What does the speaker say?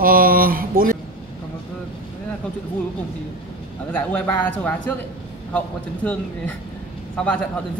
Bốn. Còn một cái là câu chuyện vui cuối cùng thì ở cái giải U23 châu Á trước ấy, Hậu có chấn thương thì sau 3 trận Hậu chấn.